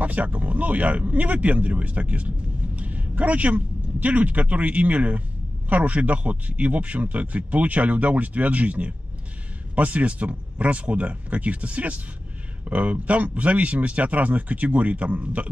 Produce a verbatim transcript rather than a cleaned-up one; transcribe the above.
По-всякому. Ну, я не выпендриваюсь так, если. Короче, те люди, которые имели хороший доход и, в общем-то, так сказать, получали удовольствие от жизни посредством расхода каких-то средств, там в зависимости от разных категорий там.